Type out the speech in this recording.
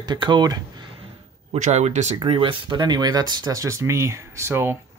To code, which I would disagree with, but anyway, that's just me. So.